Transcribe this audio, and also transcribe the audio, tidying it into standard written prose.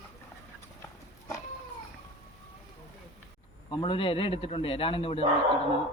നമ്മളൊരു ഇര എടുത്തിട്ടുണ്ട്. ഇരയാണ് ഇന്ന് ഇവിടെ ഇടുന്നത്.